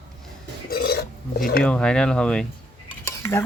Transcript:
Video viral হবে।